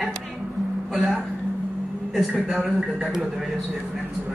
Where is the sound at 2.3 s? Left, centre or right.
Right.